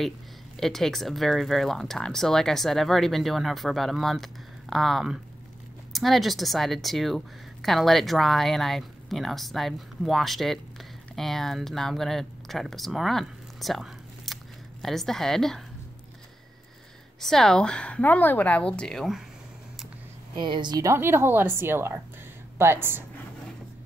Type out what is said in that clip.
It takes a very, very long time. So like I said, I've already been doing her for about a month, and I just decided to kind of let it dry, and I washed it, and now I'm going to try to put some more on. So that is the head. So normally what I will do is, you don't need a whole lot of CLR, but